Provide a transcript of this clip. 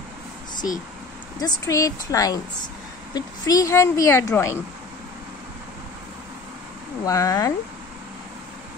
See, the straight lines. With free hand we are drawing. 1,